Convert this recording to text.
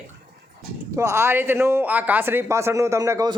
તો આ રીતનું આ કાસરી પાછળનું તમને કહું છું.